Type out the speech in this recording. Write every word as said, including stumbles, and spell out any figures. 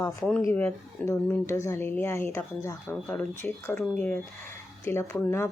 वाफवून घेऊयात. दोन मिनटं झालेली आहेत. आपण झाकण काढून चेक करून घेऊयात. तिला पुन्हा.